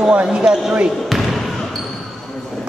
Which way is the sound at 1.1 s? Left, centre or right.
Centre.